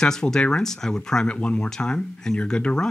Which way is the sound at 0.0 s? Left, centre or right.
Centre.